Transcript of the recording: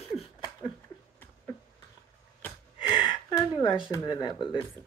I knew I shouldn't have never listened.